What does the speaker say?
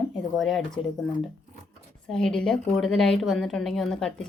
ഇതുപോലെ അടിച്ചെടുക്കുന്നുണ്ട്. സൈഡിൽ കൂടുതലായിട്ട് വന്നിട്ടുണ്ടെങ്കിൽ ഒന്ന് കട്ട്.